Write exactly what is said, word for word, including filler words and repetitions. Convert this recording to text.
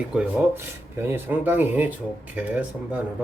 있고요. 변이 상당히 좋게 선반으로.